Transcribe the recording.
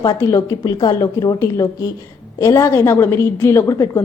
చపాతీలోకి, పుల్కాల్లోకి, రోటీల్లోకి, ఎలాగైనా కూడా మీరు ఇడ్లీలో కూడా పెట్టుకొని.